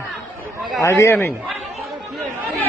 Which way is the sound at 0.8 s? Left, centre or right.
Left.